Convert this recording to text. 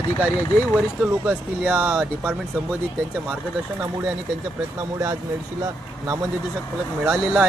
अधिकारी आहे, जेही वरिष्ठ लोक असतील या डिपार्टमेंट संबंधित, त्यांच्या मार्गदर्शनामुळे आणि त्यांच्या प्रयत्नामुळे आज मेडशीला नामनिर्देशक फलक मिळालेला आहे.